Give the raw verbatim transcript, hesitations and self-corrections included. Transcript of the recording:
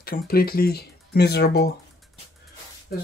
Completely miserable.